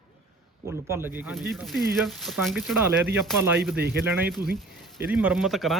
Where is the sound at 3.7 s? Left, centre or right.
Right.